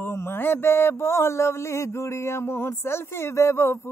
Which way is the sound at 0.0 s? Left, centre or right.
Left.